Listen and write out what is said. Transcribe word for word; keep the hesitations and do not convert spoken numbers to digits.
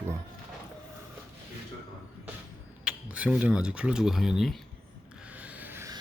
수영장 아직 close고 당연히.